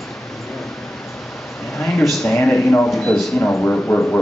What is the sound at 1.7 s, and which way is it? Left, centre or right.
A man's voice, centre.